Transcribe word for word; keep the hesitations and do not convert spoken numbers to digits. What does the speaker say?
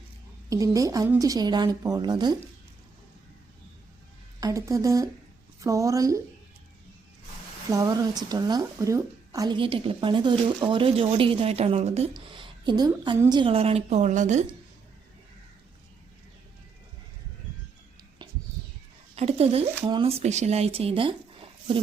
ഇതിന്റെ അഞ്ച് ഷെയ്ഡാണിപ്പോൾ ഉള്ളത്. അടുത്തത് ഫ്ലോറൽ ഫ്ലവർ വെച്ചിട്ടുള്ള ഒരു അലിഗേറ്റർ ക്ലിപ്പാണ്. ഇതൊരു ഓരോ ജോഡി വീതമായിട്ടാണുള്ളത്. ഇതും അഞ്ച് കളറാണിപ്പോൾ ഉള്ളത്. അടുത്തത് ഓണം സ്പെഷ്യലായി ചെയ്ത ഒരു